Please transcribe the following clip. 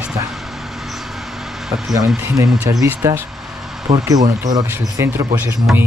Está. Prácticamente no hay muchas vistas porque, bueno, todo lo que es el centro pues es muy